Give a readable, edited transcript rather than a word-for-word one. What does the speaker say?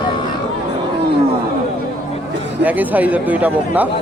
একই সাইজের দুইটা বকনা।